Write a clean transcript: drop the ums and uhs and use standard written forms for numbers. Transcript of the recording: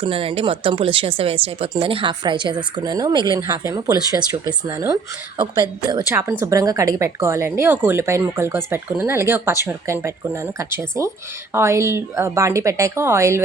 కున్నానండి. మొత్తం పులుసు చేస్తే వేస్ట్ అయిపోతుందని హాఫ్ ఫ్రై చేసేసుకున్నాను. మిగిలిన హాఫ్ ఏమో పులుసు చేసి చూపిస్తున్నాను. ఒక పెద్ద చేపను శుభ్రంగా కడిగి పెట్టుకోవాలండి. ఒక ఉల్లిపాయను ముక్కలు కోసి పెట్టుకున్నాను. అలాగే ఒక పచ్చిమిరపకాయని పెట్టుకున్నాను కట్ చేసి. ఆయిల్ బాండి పెట్టాక ఆయిల్.